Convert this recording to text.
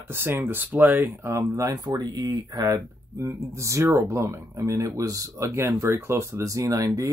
The same display, the 940E had zero blooming. I mean, it was, again, very close to the Z9D.